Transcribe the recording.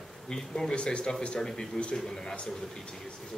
We normally say stuff is starting to be boosted when the mass over the PT is